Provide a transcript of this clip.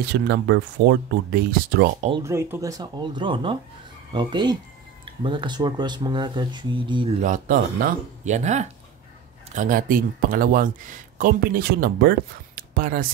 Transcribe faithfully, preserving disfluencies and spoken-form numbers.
Number for today's draw. All draw ito guys, ha? All draw, no? Okay? Mga kaswertres, mga ka three D Lotto, no? Yan ha. Ang ating pangalawang combination number para